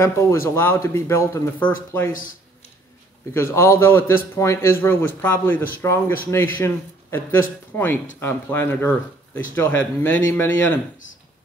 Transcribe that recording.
Temple was allowed to be built in the first place, because although at this point Israel was probably the strongest nation at this point on planet Earth, they still had many, many enemies.